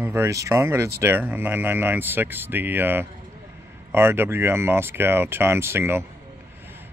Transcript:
Very strong, but it's there. 9996, the RWM Moscow time signal.